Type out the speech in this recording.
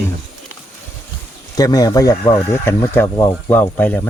เจ้าแม่บ่อยากเว้าเด้ คันมื้อเจ้าเว้าไปแล้ว